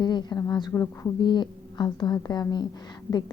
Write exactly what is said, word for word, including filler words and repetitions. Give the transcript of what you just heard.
এখানে মাছগুলো খুবই আলতো হাতে আমি দেখতে।